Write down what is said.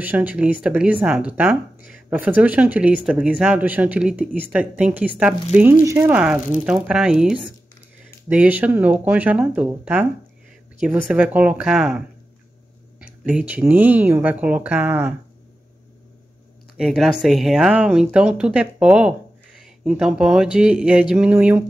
Chantilly estabilizado, tá? Para fazer o chantilly estabilizado, o chantilly tem que estar bem gelado. Então, para isso, deixa no congelador, tá? Porque você vai colocar leite ninho, vai colocar glacê real, então tudo é pó. Então, pode diminuir um